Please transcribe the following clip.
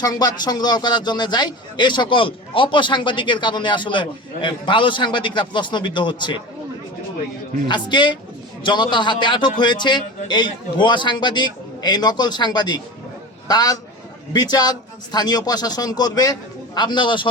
সংবাদ সংগ্রহ করার জন্য যাই, এ সকল অপসাংবাদিকের কারণে আসলে ভালো সাংবাদিকরা প্রশ্নবিদ্ধ হচ্ছে। আজকে জনতার হাতে আটক হয়েছে এই ভুয়া সাংবাদিক, এই নকল সাংবাদিক। তার বিচার স্থানীয় প্রশাসন করবে। আপনারা।